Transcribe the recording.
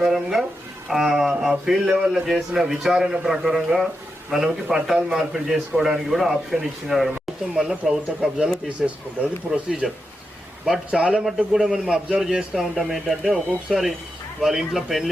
ప్రకారంగా ఆ ఫీల్డ్ లెవెల్లో చేసిన విచారణ ప్రకారంగా మనకి పట్టాలు మార్పిడి చేసుకోవడానికి కూడా ఆప్షన్ ఇచ్చినారు. ప్రభుత్వం వల్ల ప్రభుత్వ కబ్జాలో తీసేసుకుంటారు, అది ప్రొసీజర్. బట్ చాలా మటుకు కూడా మనం అబ్జర్వ్ చేస్తూ ఉంటాం ఏంటంటే ఒక్కొక్కసారి వాళ్ళ ఇంట్లో పెళ్లి.